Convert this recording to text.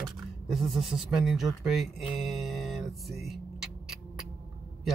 This is a suspending jerkbait, and let's see. Yeah,